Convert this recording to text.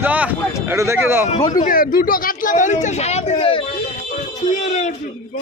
একটু দেখিয়ে দাও। ঘটুকে দুটো কাতলা ধরেছে সারাদিনে।